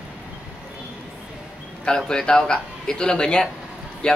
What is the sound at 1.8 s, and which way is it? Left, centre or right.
Speech, centre.